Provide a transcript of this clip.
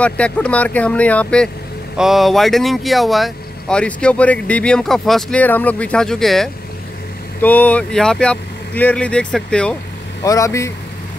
बाद टैकोट मार के हमने यहाँ पे वाइडनिंग किया हुआ है और इसके ऊपर एक DBM का फर्स्ट लेयर हम लोग बिछा चुके हैं। तो यहाँ पे आप क्लियरली देख सकते हो। और अभी